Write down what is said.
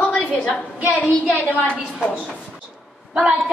Boo ko defee sax gars yi dañuy jaay damaa diis poos balaa.